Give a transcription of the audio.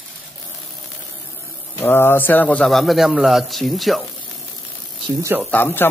Xe đang có giá bán bên em là 9 triệu 800.